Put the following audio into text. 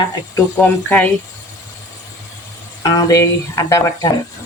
একটু কম খাই। আর এই আদা বাটা।